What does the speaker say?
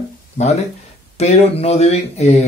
¿vale? Pero no deben